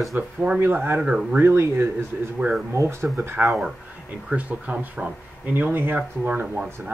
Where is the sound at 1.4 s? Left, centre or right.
Right.